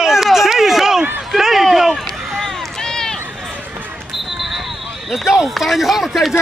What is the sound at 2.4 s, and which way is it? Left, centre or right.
Run, centre.